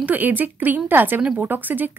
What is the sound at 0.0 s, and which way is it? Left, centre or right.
Speech, right.